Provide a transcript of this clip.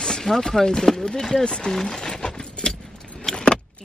My car is a little bit dusty.